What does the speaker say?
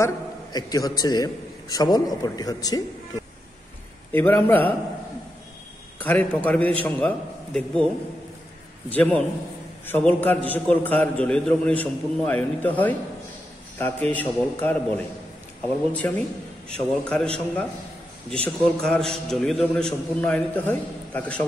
একটি হচ্ছে যে সবল, অপরটি হচ্ছে। এবার আমরা ক্ষারের প্রকারভেদের সংজ্ঞা দেখব। যেমন সবল ক্ষার, যে সকল ক্ষার জলীয় দ্রবণে সম্পূর্ণ আয়নিত হয় তাকে সবল ক্ষার বলে। আবার বলছি আমি, সবল ক্ষারের সংজ্ঞা, যে সকল ক্ষার জলীয় দ্রবণে সম্পূর্ণ আয়নিত হয় তাকে সবল।